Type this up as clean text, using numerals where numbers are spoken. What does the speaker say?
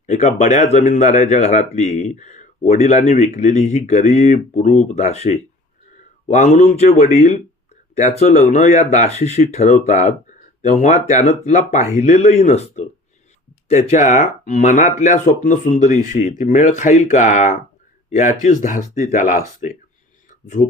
एका बड्या जमीनदाराच्या घरातली वडिलांनी विकलेली ही गरीब कुरूप दाशी. वांगलुंगचे वडील त्याचं लग्न या दाशीशी ठरवतात तेव्हा त्यानं तिला पाहिलेलंही नसतं. त्याच्या मनातल्या स्वप्नसुंदरीशी ती मेळ खाईल का याचीच धास्ती त्याला असते. झोप.